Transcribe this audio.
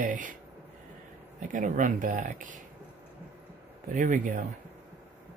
I gotta run back. But here we go.